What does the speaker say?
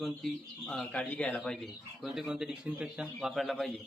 कोणती काळजी घ्यायला पाहिजे, कोणते कोणते डिसइन्फेक्शन वापरायला पाहिजे.